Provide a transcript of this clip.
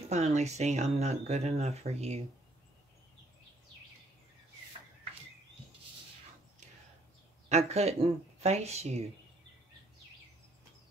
Finally see I'm not good enough for you. I couldn't face you.